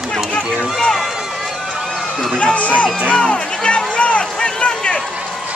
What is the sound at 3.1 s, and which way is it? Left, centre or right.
Music, centre.